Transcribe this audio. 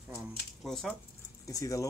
From close up, you can see the logo.